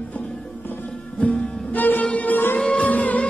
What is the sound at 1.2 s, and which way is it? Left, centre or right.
Music, left.